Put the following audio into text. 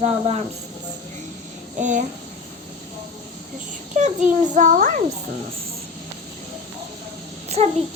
İmzalar mısınız? Şu kağıdı imzalar mısınız? Tabii.